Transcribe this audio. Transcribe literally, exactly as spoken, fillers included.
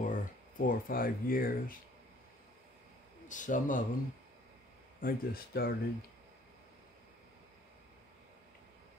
For four or five years. Some of them I just started.